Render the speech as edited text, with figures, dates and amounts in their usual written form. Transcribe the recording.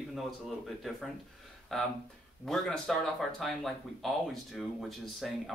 Even though it's a little bit different. We're going to start off our time like we always do, which is saying